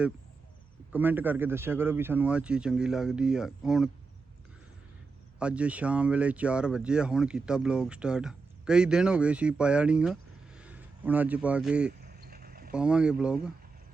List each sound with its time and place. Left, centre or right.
0.9 s speech: centre
5.4 s speech: centre
11.9 s a sound: right
12.7 s speech: centre